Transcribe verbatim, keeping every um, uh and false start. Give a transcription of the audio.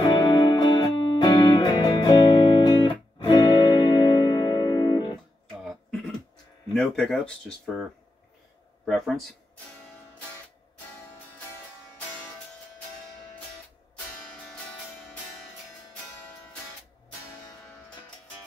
Uh, no pickups, just for reference.